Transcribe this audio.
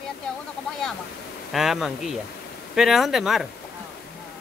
Uno, ¿cómo se llama? Ah, manguilla. Pero es de mar.